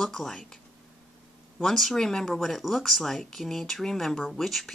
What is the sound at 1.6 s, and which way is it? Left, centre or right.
Speech, centre.